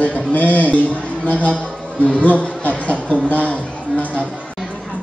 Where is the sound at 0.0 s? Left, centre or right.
Left.